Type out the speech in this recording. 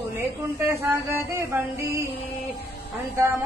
లేకుంటే సాగదే బండి. అంత.